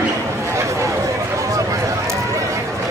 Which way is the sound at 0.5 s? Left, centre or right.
Right.